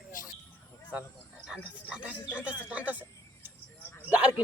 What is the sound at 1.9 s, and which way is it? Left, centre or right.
Speech, centre.